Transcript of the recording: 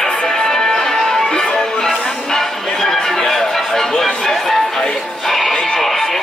Yeah, I was. I.